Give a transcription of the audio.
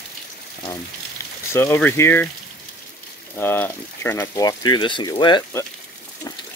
So over here, I'm trying not to walk through this and get wet, but.